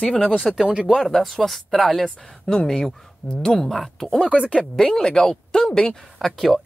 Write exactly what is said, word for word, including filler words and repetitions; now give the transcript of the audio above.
Né, você ter onde guardar suas tralhas no meio do mato. Uma coisa que é bem legal também aqui, ó,